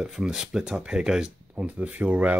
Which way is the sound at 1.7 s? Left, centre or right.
Right.